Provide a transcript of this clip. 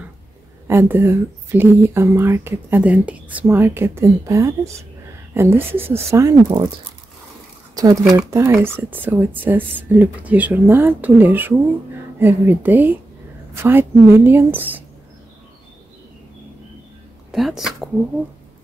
At the flea market, at the antiques market in Paris. And this is a signboard to advertise it. So it says Le Petit Journal, tous les jours, every day, 5 millions. That's cool.